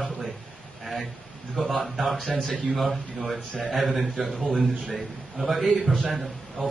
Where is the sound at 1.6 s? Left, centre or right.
Centre.